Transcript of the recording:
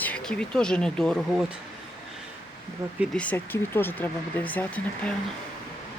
Ківі теж недорого. От 2,50. Ківі теж треба буде взяти, напевно.